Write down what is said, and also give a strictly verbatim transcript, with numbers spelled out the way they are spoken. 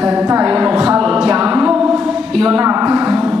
Taj ono halo Django i ona kako.